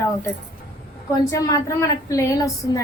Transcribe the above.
ఉంటుంది. కొంచెం మాత్రం మనకు ప్లేన్ వస్తుంది.